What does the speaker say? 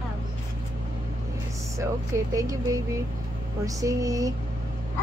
Yes, okay. Thank you, baby, for singing.